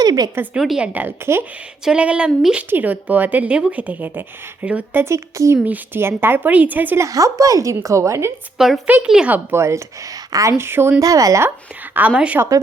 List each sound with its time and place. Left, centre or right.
0.0 s a sound: right
0.5 s a woman's voice: centre
0.8 s speech: right
1.8 s speech: centre
2.6 s speech: right
5.0 s a woman's voice: right
5.6 s speech: right
7.0 s a woman's voice: right
8.5 s a woman's voice: centre
9.3 s a woman's voice: right
10.6 s a woman's voice: right
11.0 s a woman's voice: right
11.9 s speech: centre